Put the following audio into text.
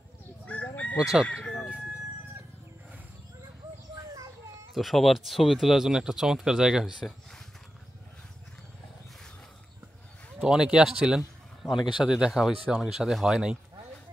বুঝছ? তো সবার ছবি তোলার জন্য একটা চমৎকার জায়গা হয়েছে। তো অনেকে আসছিলেন, অনেকের সাথে দেখা হয়েছে, অনেকের সাথে হয় নাই।